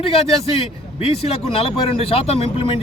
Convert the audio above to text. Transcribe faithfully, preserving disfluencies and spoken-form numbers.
చేసి బీసీలకు నలభై రెండు శాతం ఇంప్లిమెంట్.